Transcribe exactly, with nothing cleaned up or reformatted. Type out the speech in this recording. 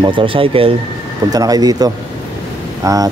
Motorcycle, punta na kayo dito. At